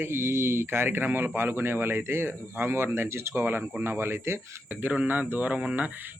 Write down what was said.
ఈ కార్యక్రమంలో పాల్గొనే వాళ్ళైతే, స్వామివారిని దర్శించుకోవాలనుకున్న వాళ్ళైతే దగ్గరున్న దూరం ఉన్న.